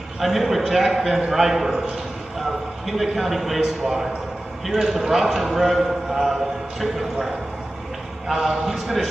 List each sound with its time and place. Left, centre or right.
0.2 s a man's voice: centre
3.0 s a man's voice: centre